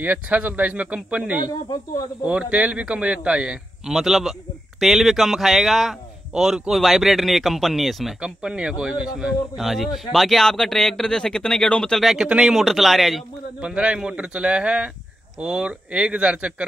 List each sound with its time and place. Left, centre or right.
0.0 s a man's voice: right
3.9 s speech: centre
8.2 s speech: centre
9.6 s speech: centre
12.2 s speech: centre
12.5 s speech: centre
13.6 s a man's voice: right